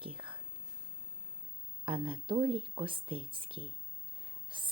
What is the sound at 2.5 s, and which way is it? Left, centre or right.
Speech, centre.